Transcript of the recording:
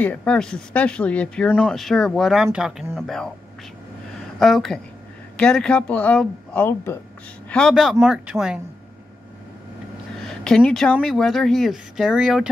At first, especially if you're not sure what I'm talking about. Okay, get a couple of old books. How about Mark Twain? Can you tell me whether he is stereotyped?